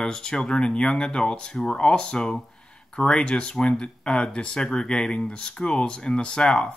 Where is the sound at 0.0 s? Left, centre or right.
Centre.